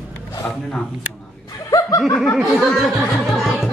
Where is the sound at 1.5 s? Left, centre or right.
Left.